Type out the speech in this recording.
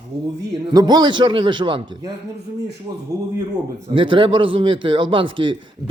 В голові. Я не знаю, Ну були чорні вишиванки? Я ж не розумію, що у вас в голові робиться. Не треба розуміти. Албанський.